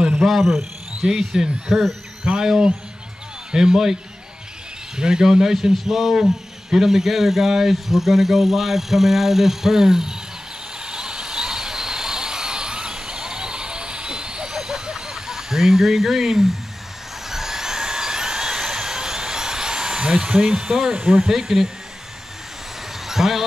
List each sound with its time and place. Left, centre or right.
0.2 s speech: centre
1.0 s a man's voice: centre
3.5 s a man's voice: centre
10.9 s vehicle: centre
20.9 s speech: centre
21.3 s a man's voice: centre
23.0 s speech: centre